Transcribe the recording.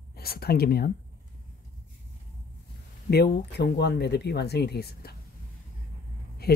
해서 당기면 매우 견고한 매듭이 완성이 되겠습니다.